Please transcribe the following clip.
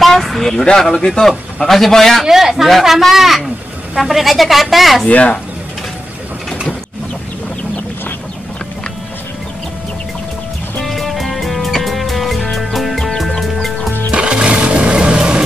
Atas. Yaudah kalau gitu. Makasih, Po ya. Iya, sama-sama. Samperin aja ke atas. Iya.